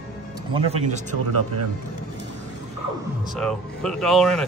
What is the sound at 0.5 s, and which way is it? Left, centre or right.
Speech, centre.